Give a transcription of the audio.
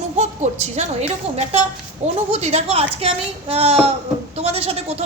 অনুভব করছি, জানো, এরকম একটা অনুভূতি। দেখো আজকে আমি তোমাদের সাথে কোথাও।